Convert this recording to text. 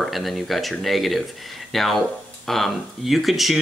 And then you've got your negative. Now, you could choose.